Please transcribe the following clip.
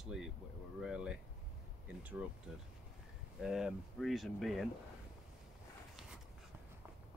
Sleep, but it were really interrupted. Reason being,